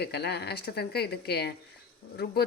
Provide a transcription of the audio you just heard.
ಬೇಕಲ್ಲ, ಅಷ್ಟು ತನಕ ಇದಕ್ಕೆ ರುಬ್ಬೋದು.